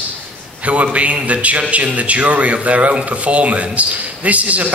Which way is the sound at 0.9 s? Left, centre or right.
Right.